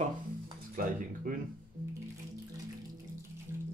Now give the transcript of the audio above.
Das gleiche in grün.